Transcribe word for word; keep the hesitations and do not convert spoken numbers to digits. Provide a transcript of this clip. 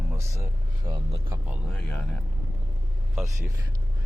Lambası şu anda kapalı, yani pasif.